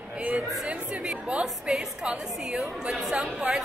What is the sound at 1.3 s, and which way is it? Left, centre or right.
A woman's voice, right.